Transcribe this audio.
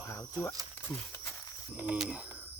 ขาวจั๊วะ นี่